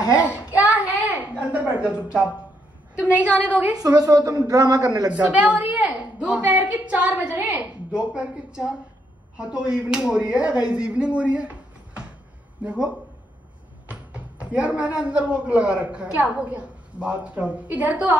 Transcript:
है? क्या है? अंदर बैठ जाओ चुपचाप। तुम नहीं जाने दोगे? सुबह सुबह तुम ड्रामा करने लग जाते हो। सुबह हो रही है, दोपहर के 4 बज रहे हैं। दोपहर के 4? हाँ तो इवनिंग हो रही है गाइस, इवनिंग हो रही है। देखो यार मैंने अंदर वो लगा रखा है। क्या वो क्या? Bath tub. इधर तो।